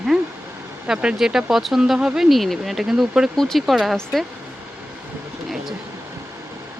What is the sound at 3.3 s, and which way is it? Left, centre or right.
Speech, centre.